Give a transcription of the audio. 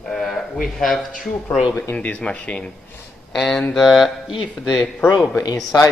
We have two probes in this machine, and if the probe inside